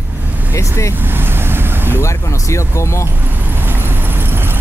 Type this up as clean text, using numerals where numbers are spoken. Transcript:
Este lugar conocido como